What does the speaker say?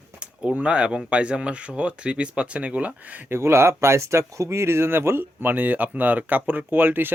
ওড়না এবং পায়জামা সহ থ্রি পিস পাচ্ছেন এগুলা। এগুলা প্রাইসটা খুবই রিজনেবল, মানে আপনার কাপড়ের কোয়ালিটি।